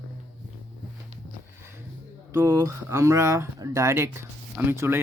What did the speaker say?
তো আমরা ডাইরেক্ট আমি চলে।